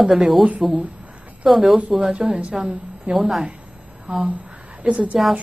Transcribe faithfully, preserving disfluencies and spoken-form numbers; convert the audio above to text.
的流俗，这种流俗呢就很像牛奶啊，一直加。